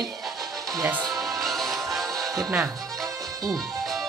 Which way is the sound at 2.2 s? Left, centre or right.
Right.